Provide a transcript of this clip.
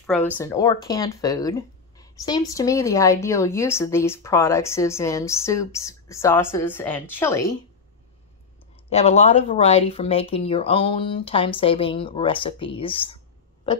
frozen, or canned food. Seems to me the ideal use of these products is in soups, sauces, and chili. They have a lot of variety for making your own time-saving recipes. But